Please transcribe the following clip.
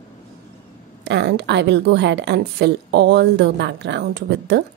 And I will go ahead and fill all the background with the